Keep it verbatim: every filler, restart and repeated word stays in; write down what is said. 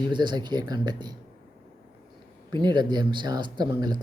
ജീവിതസഖിയെ കണ്ടെത്തി. പിന്നീട് അദ്ദേഹം ശാസ്തമംഗലത്ത്.